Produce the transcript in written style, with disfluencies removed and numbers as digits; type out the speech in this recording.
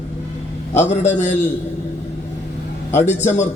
അവരുടെ മേൽ അടിച്ചമർത്തി.